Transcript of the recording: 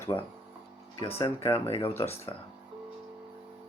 Piosenka mojego autorstwa.